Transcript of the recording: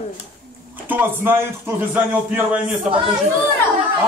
Кто знает, кто же занял первое место, покажите.